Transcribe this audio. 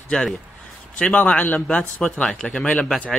تجارية، بس عبارة عن لمبات spot light، لكن ما هي لمبات عادية.